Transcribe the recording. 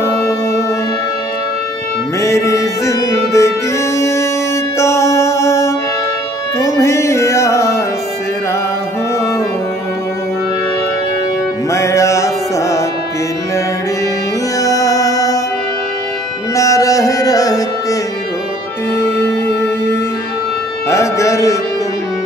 मेरी जिंदगी का तुम ही आसरा हो। मैं आशा की लड़ियाँ न रह रह के रोती, अगर तुम।